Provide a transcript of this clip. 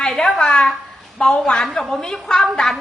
เด้อว่าเบาหวานก็บ่มี ความดัน